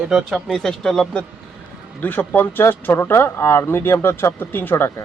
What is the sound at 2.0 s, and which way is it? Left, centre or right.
Speech, left.